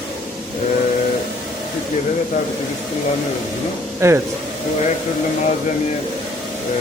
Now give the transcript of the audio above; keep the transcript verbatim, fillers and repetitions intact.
Ee, Türkiye'de de tabii ki biz kullanıyoruz bunu. Evet. Bu her türlü malzemeyi.